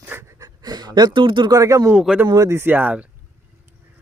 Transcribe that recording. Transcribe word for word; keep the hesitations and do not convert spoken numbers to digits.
এ তুর তুর করে কে মুখ, হয়তো মুখে দিছি আর।